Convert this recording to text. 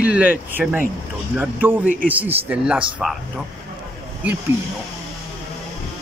Il cemento, laddove esiste l'asfalto, il pino.